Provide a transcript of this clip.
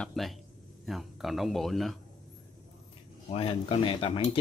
Đây không, còn đóng bụi nữa. Ngoại hình con này tầm khoảng.